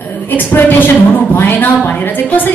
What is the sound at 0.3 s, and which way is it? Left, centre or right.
A woman's voice, left.